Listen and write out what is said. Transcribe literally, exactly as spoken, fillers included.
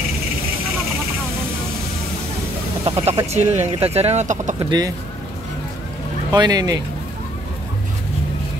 Otak-otak kecil yang kita cari, otak-otak gede. Oh ini ini.